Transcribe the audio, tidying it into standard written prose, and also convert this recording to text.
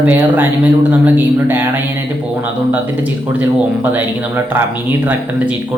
വേറൊരു അനിമലോട്ട് നമ്മളെ ഗെയിമിലോട്ട് ആഡ് ചെയ്യാനായിട്ട് പോകണം. അതുകൊണ്ട് അതിന്റെ ചീറ്റ് കോഡ് ചിലപ്പോൾ 9 ആയിരിക്കും. നമ്മളെ മിനി ട്രാക്ടറിന്റെ ചീറ്റ് കോഡ്.